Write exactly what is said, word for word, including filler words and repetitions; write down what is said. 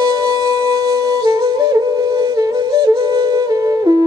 (no speech)